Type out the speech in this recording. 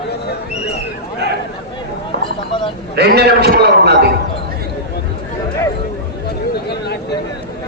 2 నిమిషములు ఉన్నది.